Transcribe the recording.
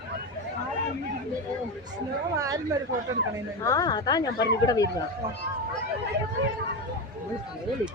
ആ, അതാ ഞാൻ പറഞ്ഞു ഇവിടെ വരിക.